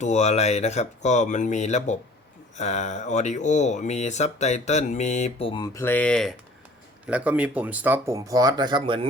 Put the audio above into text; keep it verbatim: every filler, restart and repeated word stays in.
ตัวอะไรนะครับ ก็มันมีระบบ อ่า audio มี subtitle มีปุ่ม play แล้วก็มีปุ่ม stop ปุ่ม pause นะครับ เหมือน